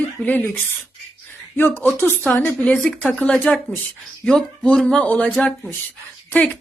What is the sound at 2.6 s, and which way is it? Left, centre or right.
A woman's voice, centre.